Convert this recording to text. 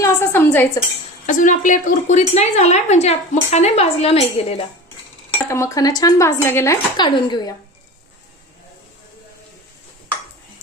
असं समजायचं. अजून आपल्या कुरकुरीत नाही झालाय, म्हणजे मखाने भाजला नाही गेलेला. आता मखाना छान भाजला गेलाय, काढून घेऊया.